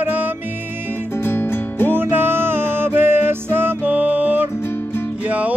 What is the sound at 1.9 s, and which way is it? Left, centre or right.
Music, right.